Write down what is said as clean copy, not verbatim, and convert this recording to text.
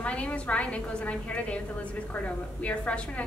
My name is Ryan Nichols, and I'm here today with Elizabeth Cordova. We are freshmen at